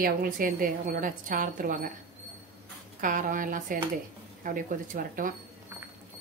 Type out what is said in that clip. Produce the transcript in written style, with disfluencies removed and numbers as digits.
அவங்களும் சேர்ந்து அவங்களோட சாறு தருவாங்க. காரம் எல்லாம் சேர்ந்து அப்படியே கொதிச்சு வரட்டும்.